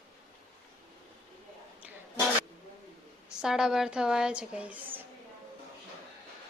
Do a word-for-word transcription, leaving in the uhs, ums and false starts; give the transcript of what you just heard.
સાડા બાર થવા આવ્યા છે ગાઈસ.